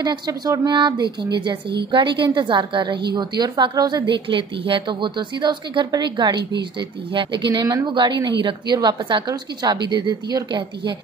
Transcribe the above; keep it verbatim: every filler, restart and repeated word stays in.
Next episode में आप देखेंगे जैसे ही गाड़ी का इंतजार कर रही होती है और फाकरा उसे देख लेती है तो वो तो सीधा उसके घर पर एक गाड़ी भेज देती है, लेकिन ऐमन वो गाड़ी नहीं रखती और वापस आकर उसकी चाबी दे देती है और कहती है।